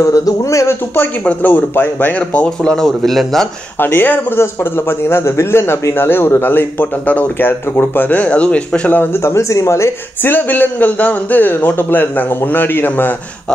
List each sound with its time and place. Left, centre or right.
0.0 s speech: left
1.2 s speech: left
3.0 s a man's voice: centre
3.8 s a man's voice: left; by 8.9 s centre
8.9 s a man's voice: left
9.2 s speech: left
10.3 s a man's voice: left